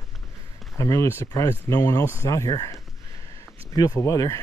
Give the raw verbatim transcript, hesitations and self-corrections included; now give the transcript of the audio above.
I'm really surprised that no one else is out here. It's beautiful weather.